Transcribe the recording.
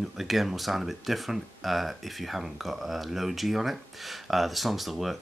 Again, will sound a bit different if you haven't got a low G on it. The song still works.